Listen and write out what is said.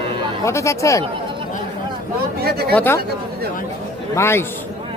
কত চাচ্ছেন? কত? 22।